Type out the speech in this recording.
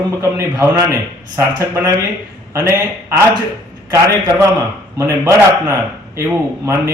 કુટુંબકમની ભાવનાને સાર્થક બનાવીએ અને આ જ કાર્ય કરવામાં મને બળ આપનાર એવું માનનીય.